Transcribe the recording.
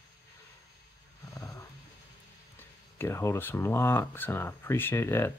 Get a hold of some locks, and I appreciate that.